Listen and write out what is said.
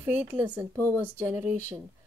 Faithless and perverse generation,